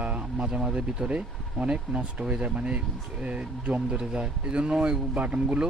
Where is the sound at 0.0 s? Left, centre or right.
Right.